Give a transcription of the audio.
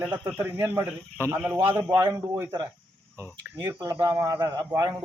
ಎಲ್ಲ ತರ್ತಾರೆ, ಇನ್ನೇನು ಮಾಡ್ರಿ? ಆಮೇಲೆ ಹೋದ್ರೆ ಬಾವಿ ಹೋಯ್ತಾರೆ. ನೀರು ಪ್ರಾಬ್ಲಮ್ ಆದಾಗ ಬಾವಿ.